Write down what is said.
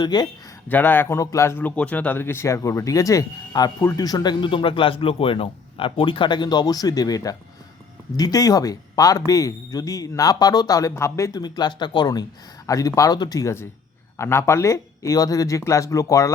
যারা এখনও ক্লাসগুলো করছে না তাদেরকে শেয়ার করবে, ঠিক আছে? আর ফুল টিউশনটা কিন্তু তোমরা ক্লাসগুলো করে নাও, আর পরীক্ষাটা কিন্তু অবশ্যই দেবে, এটা দিতেই হবে, পারবে। যদি না পারো তাহলে ভাববে তুমি ক্লাসটা করোনি, আর যদি পারো তো ঠিক আছে, আর না পারলে এই অধ্যায়ে যে ক্লাসগুলো করালাম।